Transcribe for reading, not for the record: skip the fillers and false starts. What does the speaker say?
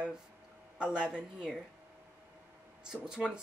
11 here. So 22.